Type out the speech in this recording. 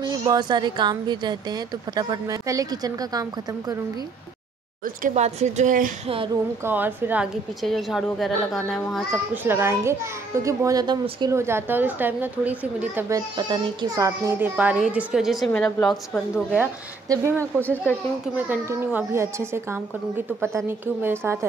में ही बहुत सारे काम भी रहते हैं, तो फटाफट मैं पहले किचन का काम ख़त्म करूँगी, उसके बाद फिर जो है रूम का और फिर आगे पीछे जो झाड़ू वगैरह लगाना है वहाँ सब कुछ लगाएंगे, क्योंकि बहुत ज़्यादा मुश्किल हो जाता है। और इस टाइम ना थोड़ी सी मेरी तबीयत पता नहीं क्यों साथ नहीं दे पा रही है, जिसकी वजह से मेरा ब्लॉग्स बंद हो गया। जब भी मैं कोशिश करती हूँ कि मैं कंटिन्यू अभी अच्छे से काम करूँगी तो पता नहीं क्यों मेरे साथ।